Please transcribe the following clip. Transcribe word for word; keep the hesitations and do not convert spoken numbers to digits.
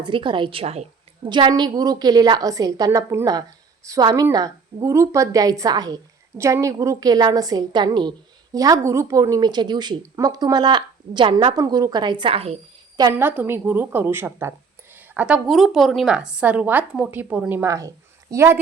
साजरी करायची आहे. ज्यांनी गुरु केलेला असेल त्यांना पुन्हा स्वामींना गुरुपद द्यायचं आहे. ज्यांनी गुरु केला नसेल त्यांनी ह्या गुरुपौर्णिमेच्या दिवशी मग तुम्हाला ज्यांना पण गुरु करायचा आहे त्यांना तुम्ही गुरु करू शकतात. आता गुरुपौर्णिमा सर्वात मोठी पौर्णिमा आहे. या.